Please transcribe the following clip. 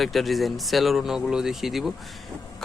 একটা ডিজাইন। স্যালোর ওড়নাগুলো দেখিয়ে দিব।